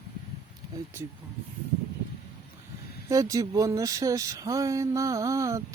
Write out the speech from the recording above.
এ জীবন শেষ হয় না।